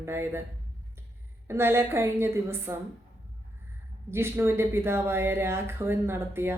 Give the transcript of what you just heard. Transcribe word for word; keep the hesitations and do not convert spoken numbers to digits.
ഉണ്ടായത്. എന്നാൽ കഴിഞ്ഞ ദിവസം ജിഷ്ണുവിന്റെ പിതാവായ രാഘവൻ നടത്തിയ.